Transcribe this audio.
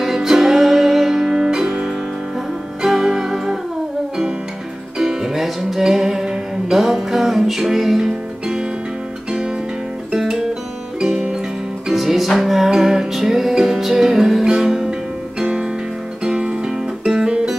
Day. Imagine there's no country. It isn't hard to do.